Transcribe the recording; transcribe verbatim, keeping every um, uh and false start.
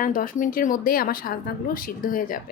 কারণ দশ মিনিটের মধ্যেই আমার সাজনাগুলো সিদ্ধ হয়ে যাবে।